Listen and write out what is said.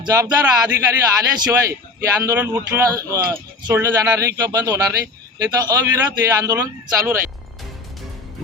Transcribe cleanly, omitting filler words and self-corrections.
जबाबदार अधिकारी आल्याशिवाय हे आंदोलन सोडलं जाणार नाही किंवा बंद होणार नाही, नाही तर अविरत हे आंदोलन चालू राहील.